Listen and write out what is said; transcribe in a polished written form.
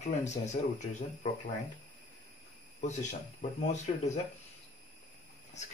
Incisor which is in proclined position, but mostly it is a